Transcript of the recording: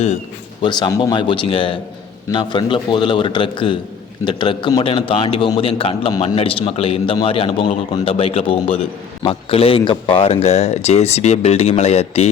ஒரு சம்பவம் ஆகி போச்சுங்க. நான் ஃப்ரெண்டில் போகிறதுல ஒரு ட்ரக்கு, இந்த ட்ரக்கு மட்டும் என்னை தாண்டி போகும்போது என் கண்ணில் மண் அடிச்சுட்டு மக்களே. இந்த மாதிரி அனுபவங்கள் உங்களுக்கு உண்டா பைக்கில் போகும்போது? மக்களே இங்கே பாருங்கள், ஜேசிபியை பில்டிங் மேலே ஏற்றி.